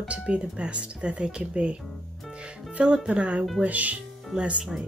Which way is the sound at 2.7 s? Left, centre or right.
Right.